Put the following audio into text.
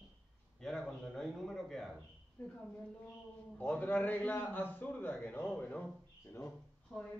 Y ahora cuando no hay número, ¿qué hago? Le cambian los... Otra regla absurda, que no, que no, que no. Joder.